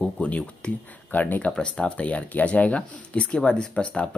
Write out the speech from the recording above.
को नियुक्त करने का प्रस्ताव तैयार किया जाएगा। इसके बाद इस प्रस्ताव पर।